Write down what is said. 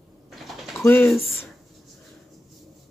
Quiz.